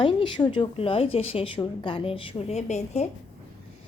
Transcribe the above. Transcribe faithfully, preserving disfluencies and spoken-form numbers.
হয়নি সুযোগ লয় যে সে সুর গানের সুরে বেঁধে।